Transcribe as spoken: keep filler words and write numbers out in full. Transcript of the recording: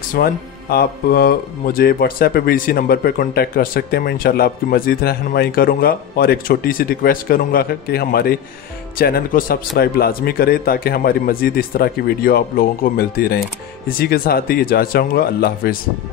One. आप मुझे WhatsApp पे भी इसी नंबर पे कांटेक्ट कर सकते हैं, मैं इंशाल्लाह आपकी मज़ीद रहनुमाई करूँगा। और एक छोटी सी रिक्वेस्ट करूँगा कि हमारे चैनल को सब्सक्राइब लाजमी करें ताकि हमारी मज़ीद इस तरह की वीडियो आप लोगों को मिलती रहें। इसी के साथ ही इजाज़त चाहूँगा। अल्लाह हाफिज़।